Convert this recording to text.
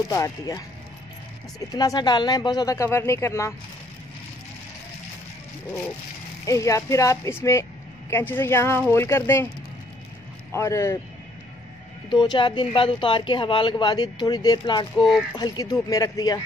उतार दिया। बस इतना सा डालना है, बहुत ज़्यादा कवर नहीं करना। तो या फिर आप इसमें कैंची से यहाँ होल कर दें और 2-4 दिन बाद उतार के हवा लगवा दी, थोड़ी देर प्लांट को हल्की धूप में रख दिया।